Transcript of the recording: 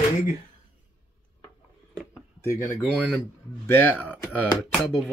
Egg. They're going to go in a tub of